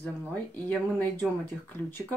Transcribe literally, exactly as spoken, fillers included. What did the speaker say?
За мной, и мы найдем этих ключиков.